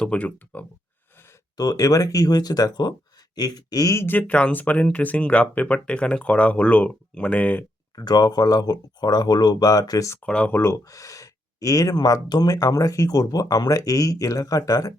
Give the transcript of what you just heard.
উপযুক্ত পাবো। তো এবারে কি হয়েছে দেখো, এই যে transparent tracing graph পেপারটা এখানে করা হলো, মানে ড্র করা হলো বা ট্রেস করা হলো, এর মাধ্যমে আমরা কি করব, আমরা এই এলাকাটার